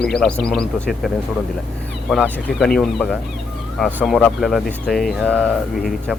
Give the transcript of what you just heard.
गेला असेल म्हणून तो शेतकऱ्याने सोडून दिला. पण अशा ठिकाणी येऊन बघा, समोर आपल्याला दिसतंय ह्या विहिरीच्या.